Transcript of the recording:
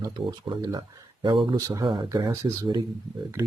ತೋರಿಸ್ಕೊಳ್ಳೋದಿಲ್ಲ. ಯಾವಾಗಲೂ ಸಹ grass is very green.